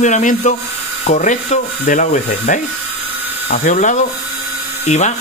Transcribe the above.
Funcionamiento correcto del AVC, ¿veis? Hacia un lado y va.